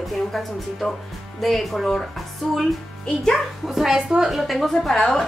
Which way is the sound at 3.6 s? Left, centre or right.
Centre.